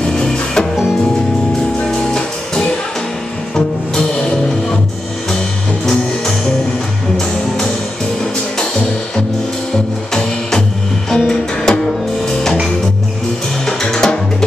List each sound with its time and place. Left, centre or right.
0.0 s music: centre
2.0 s music: centre
5.9 s music: centre
11.1 s music: centre
13.7 s music: centre